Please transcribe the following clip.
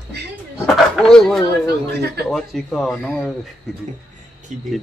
Ôi ôi ôi ôi, koj ua tsi koj no.